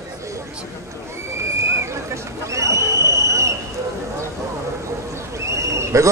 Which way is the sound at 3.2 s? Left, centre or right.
Right.